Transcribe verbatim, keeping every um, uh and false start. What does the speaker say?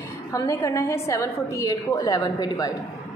हमने करना है seven forty eight को इलेवन पे डिवाइड।